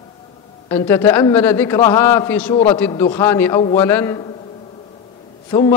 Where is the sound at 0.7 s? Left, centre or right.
Centre.